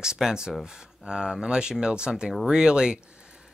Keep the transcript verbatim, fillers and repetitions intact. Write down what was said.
Expensive, um, unless you milled something really